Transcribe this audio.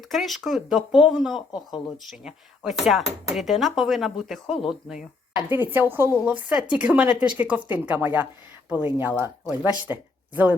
Кришкою до повного охолодження. Оця рідина повинна бути холодною. Так, дивіться, охололо все, тільки в мене трішки кофтинка моя полиняла. Ось, бачите, зелена.